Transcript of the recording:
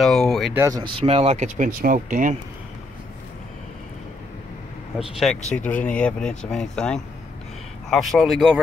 So it doesn't smell like it's been smoked in. Let's check, see if there's any evidence of anything. I'll slowly go over.